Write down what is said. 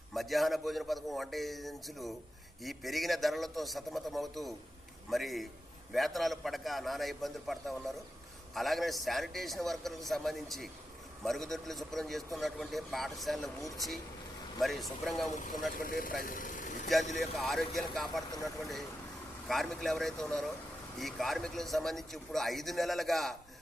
మధ్యాహ్న భోజన పథకం వంట ఏజెన్సీలు ఈ పెరిగిన ధరలతో సతమతమవుతూ మరి వేతనాలు పడక నానా ఇబ్బందులు పడతా ఉన్నారు. అలాగనే శానిటేషన్ వర్కర్లకు సంబంధించి మరుగుదొడ్లు శుభ్రం చేస్తున్నటువంటి, పాఠశాలలు ఊడ్చి మరి శుభ్రంగా ఉంచుతున్నటువంటి, విద్యార్థుల యొక్క ఆరోగ్యాన్ని కాపాడుతున్నటువంటి కార్మికులు ఎవరైతే ఉన్నారో ఈ కార్మికులకు సంబంధించి ఇప్పుడు 5 నెలలుగా.